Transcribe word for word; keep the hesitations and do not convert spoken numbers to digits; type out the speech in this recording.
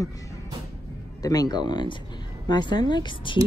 The mango ones. My son likes tea.